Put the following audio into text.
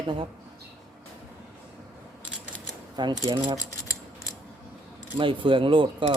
นะครับ ฟังเสียงนะครับ ไม่เฟืองโลดก็